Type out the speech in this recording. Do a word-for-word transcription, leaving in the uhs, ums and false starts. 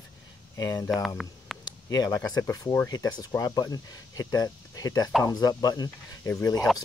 And um, yeah, like I said before, hit that subscribe button, hit that hit that thumbs up button. It really helps.